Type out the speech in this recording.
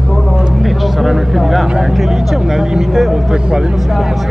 E ci saranno anche di là, anche lì c'è una limite oltre il quale non si può passare.